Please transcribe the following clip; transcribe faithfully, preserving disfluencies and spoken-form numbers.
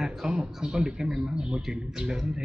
Có một không có được cái may mắn là môi trường chúng ta lớn.